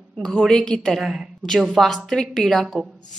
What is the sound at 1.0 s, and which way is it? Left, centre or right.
A woman's voice, centre.